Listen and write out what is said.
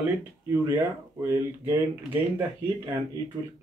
Solid urea will gain the heat and it will